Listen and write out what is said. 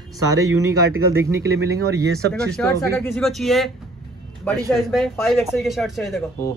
सारे unique article देखने के लिए मिलेंगे। और ये सब चीज तो अगर किसी को चाहिए बड़ी साइज में 5XL के शर्ट चाहिए देखो।